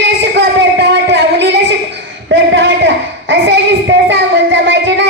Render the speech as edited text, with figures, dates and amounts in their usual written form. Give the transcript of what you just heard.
शिकवा, भेदभाव हटवा, मुलीला शिकवा, भेदभाव हटवा, असे नुसते सांगून जमायचे नाही.